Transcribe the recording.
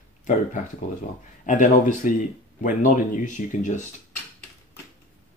Very practical as well. And then obviously when not in use, you can just